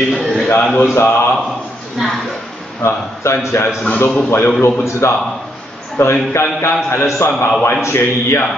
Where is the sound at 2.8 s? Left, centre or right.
Left.